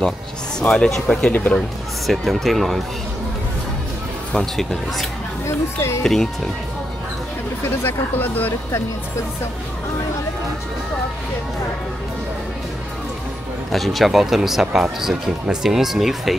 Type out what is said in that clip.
Dólares. Olha, tipo aquele branco, 79. Quanto fica, Jéssica? Eu não sei. 30. Eu prefiro usar a calculadora que tá à minha disposição. Ai, olha aquele tipo top que A gente já volta nos sapatos aqui, mas tem uns meio feios.